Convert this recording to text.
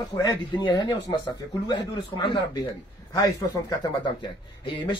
وعادي، الدنيا هانيه واسمها صافية، كل واحد ورزقهم عند ربي. هذه هاي 64 مدام تاعك هي مش.